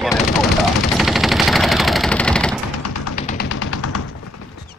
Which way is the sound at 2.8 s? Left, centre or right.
Left.